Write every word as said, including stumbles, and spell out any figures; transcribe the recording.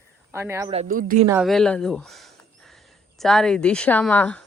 અને આપણા દૂધીના વેલા જો ચારે દિશામાં.